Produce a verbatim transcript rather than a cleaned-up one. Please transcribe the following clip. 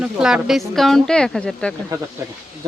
Flat ডিসকাউন্টে এক হাজার টাকা। এক হাজার টাকা।